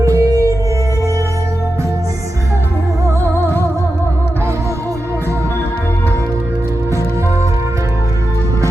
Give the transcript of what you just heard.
사연.